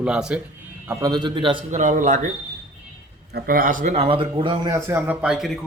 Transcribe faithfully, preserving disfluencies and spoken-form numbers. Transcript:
আছে। আপনাদের যদি রাইস কুকার আরও লাগে, আপনারা আসবেন, আমাদের গোডাউনে আছে, আমরা পাইকারি।